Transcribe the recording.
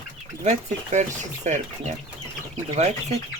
21 серпня. 20.